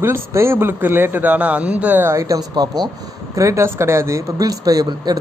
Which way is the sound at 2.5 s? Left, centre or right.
Right.